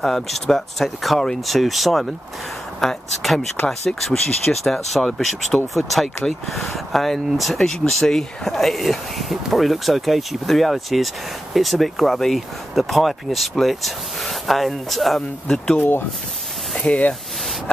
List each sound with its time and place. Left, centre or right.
0.0 s speech: centre
1.6 s speech: centre
16.8 s speech: left